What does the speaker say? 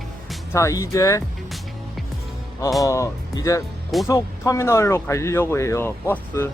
자, 이제 고속 터미널로 가려고 해요. 버스.